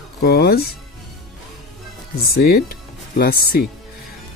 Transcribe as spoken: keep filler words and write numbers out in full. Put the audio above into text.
Cos Z plus C.